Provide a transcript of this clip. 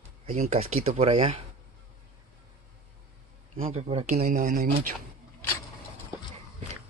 Hay un casquito por allá. No, pero por aquí no hay nada, no hay mucho.